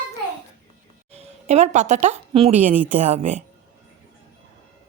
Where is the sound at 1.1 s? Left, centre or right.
Right.